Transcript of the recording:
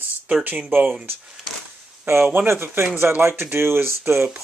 13 Bones. One of the things I like to do is to